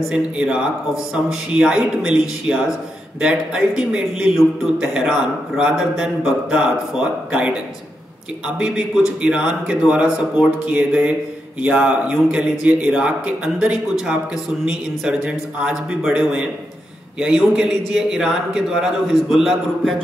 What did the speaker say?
In Iraq of some Shiite militias that ultimately look to Tehran rather than Baghdad for guidance. कि अभी भी कुछ Iran के द्वारा सपोर्ट किए गए या यूं कह लीजिए इराक के अंदर ही कुछ आपके सुन्नी इंसर्जेंट्स आज भी बढ़े हुए हैं, या यूं कह लीजिए ईरान के द्वारा जो हिजबुल्लाह ग्रुप है।